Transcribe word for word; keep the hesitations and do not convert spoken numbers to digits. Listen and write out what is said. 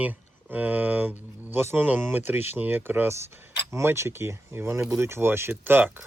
Е, в основному метричні якраз метчики, і вони будуть ваші. Так.